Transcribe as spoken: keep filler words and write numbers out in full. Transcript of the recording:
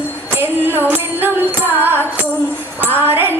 എന്നുമെന്നും കാക്കും ആരൻ.